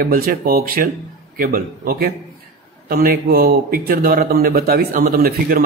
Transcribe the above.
Cable છે, coaxial cable. Okay, તમને એક પિક્ચર દ્વારા તમને બતાવીશ. આમાં તમને ફિગરમાં.